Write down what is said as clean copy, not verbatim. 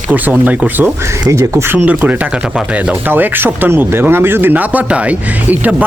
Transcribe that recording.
করছো, অন্যায় করছো, এই যে খুব সুন্দর করে টাকাটা পাঠায় দাও, তাও এক সপ্তাহের মধ্যে। এবং আমি যদি না পাঠাই, এইটা।